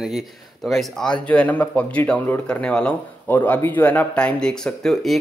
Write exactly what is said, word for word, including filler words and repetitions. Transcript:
तो गाइस आज जो है ना मैं पबजी डाउनलोड करने वाला हूँ और अभी जो है ना आप टाइम देख सकते हो एक।